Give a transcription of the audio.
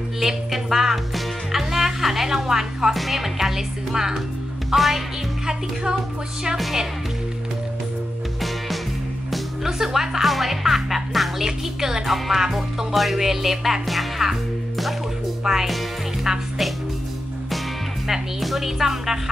เล็บกันบ้าง อันแรกค่ะได้รางวัล Cosme เหมือนกันเลยซื้อมา Oil in Cuticle Pusher Pen รู้สึกว่าจะเอาไว้ตัดแบบหนังเล็บที่เกินออกมาตรงบริเวณเล็บแบบนี้ค่ะ ก็ถูๆไปตาม step แบบนี้ตัวนี้จำราคา